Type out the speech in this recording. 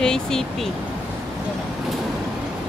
JCP.